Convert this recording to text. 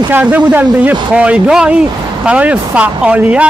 کرده بودن به یه پایگاهی برای فعالیت.